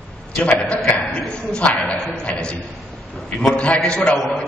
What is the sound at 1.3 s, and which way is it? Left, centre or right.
A man's voice, centre.